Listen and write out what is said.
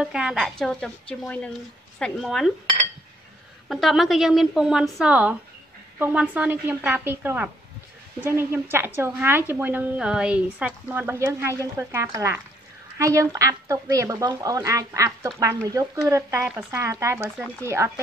ការដាក់ចូលជាមួយនឹងសាច់មាន់។ បន្ទាប់មកគឺយើងមានពងមាន់ស ពងមាន់សនេះខ្ញុំប្រើ2គ្រាប់ អញ្ចឹងនេះខ្ញុំចាក់ចូលហើយជាមួយនឹងសាច់មាន់របស់យើង ហើយយើងធ្វើការប្រឡាក់ ហើយយើងផ្អាប់ទុកវា។ បើបងប្អូនអាចផ្អាប់ទុកបានមួយយប់គឺរឹតតែប្រសើរ តែបើសិនជាអត់ទេ។